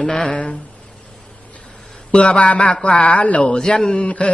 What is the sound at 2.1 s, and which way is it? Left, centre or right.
A man's voice, left.